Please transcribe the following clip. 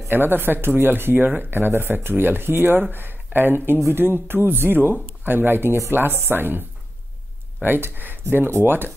Another factorial here, another factorial here, and in between 2 0 I'm writing a plus sign, right? Then what